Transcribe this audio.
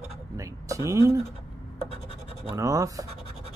19. One off.